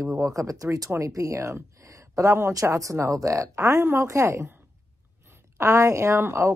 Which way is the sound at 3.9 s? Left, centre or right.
Right.